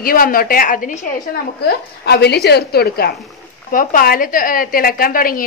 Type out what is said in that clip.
വന്നോട്ടെ. അതിനുശേഷം നമുക്ക് അവില് ചേർത്ത് കൊടുക്കാം. അപ്പോൾ പാല് തിളക്കാൻ തുടങ്ങി.